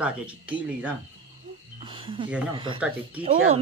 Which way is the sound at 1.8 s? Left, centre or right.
Centre.